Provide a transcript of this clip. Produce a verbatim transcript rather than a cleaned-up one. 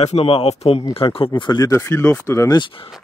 Reifen nochmal aufpumpen, kann gucken, verliert er viel Luft oder nicht.